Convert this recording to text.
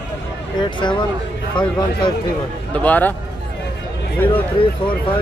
8751531। दोबारा। 0345।